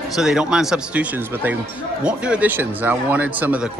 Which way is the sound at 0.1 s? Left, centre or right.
Centre.